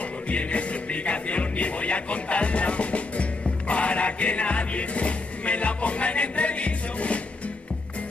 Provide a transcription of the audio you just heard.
Todo tiene su explicación y voy a contarla para que nadie me la ponga en entredicho.